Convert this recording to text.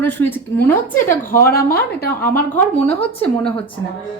শুয়েছে, মনে হচ্ছে এটা ঘর আমার, এটা আমার ঘর মনে হচ্ছে, মনে হচ্ছে না।